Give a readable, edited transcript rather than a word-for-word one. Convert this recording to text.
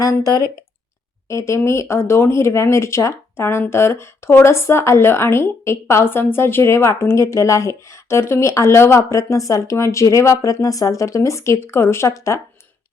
नंतर येथे मी 2 हिरव्या मिरच्या, त्यानंतर थोडंसं आलं आणि एक पाव चमचा जिरे वाटून घेतलेलं आहे. तर तुम्ही आलं वापरत नसाल किंवा जिरे वापरत नसाल तर तुम्ही स्किप करू शकता.